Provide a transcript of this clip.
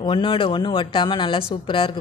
ஒன்றோட ஒன்று ஒட்டாமல் நல்லா சூப்பராக இருக்குது.